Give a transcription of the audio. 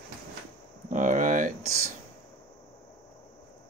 All right.